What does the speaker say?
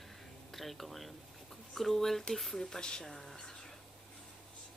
Try ko ngayon. Cruelty free pa siya.